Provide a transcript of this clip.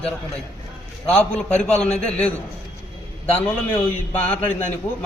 జరుగుతున్నాయి. రాపుల పరిపాలన అనేది లేదు. దానివల్ల మేము మాట్లాడిన దానికి.